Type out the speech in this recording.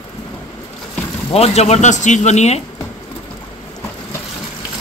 बहुत ज़बरदस्त चीज़ बनी है।